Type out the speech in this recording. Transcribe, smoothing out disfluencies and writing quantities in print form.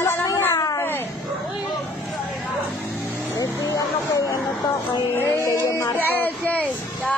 Na yan. Eh, di ano kay ano to, kay Leo Marcos.